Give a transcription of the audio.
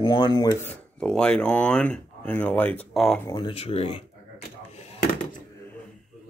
One with the light on and the lights off on the tree.